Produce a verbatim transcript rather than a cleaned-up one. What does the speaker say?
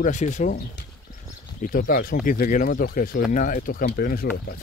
Y eso. Y total, son quince kilómetros que eso es nada, estos campeones se los despachan.